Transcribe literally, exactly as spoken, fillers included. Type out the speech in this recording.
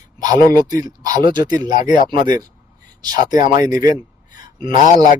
ভালো লতি ভালো যদি লাগে আপনাদের সাথে আমায় নেবেন, না লাগে।